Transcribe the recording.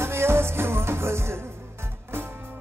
Let me ask you one question.